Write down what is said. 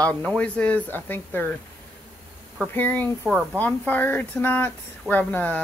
Loud noises. I think they're preparing for a bonfire tonight. We're having a